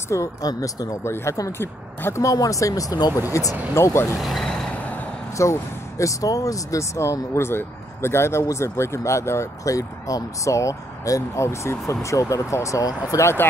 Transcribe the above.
Mr. Nobody. How come I want to say Mr. Nobody? It's Nobody. So it stars this, what is it? The guy that was in Breaking Bad that played Saul, and obviously from the show Better Call Saul. I forgot the